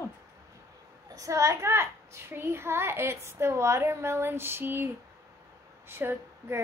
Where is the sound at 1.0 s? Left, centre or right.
Right.